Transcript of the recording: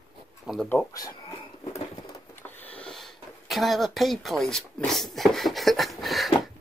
On the box. Can I have a pee, please, Miss?